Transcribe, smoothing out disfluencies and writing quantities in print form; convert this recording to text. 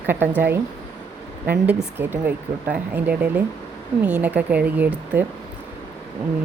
കട്ടൻ ചായയും 2 ബിസ്ക്കറ്റും കഴിക്കും കേട്ടോ. അതിന്റെ ഇടയിൽ മീനൊക്കെ കഴുകിയെടുത്ത്.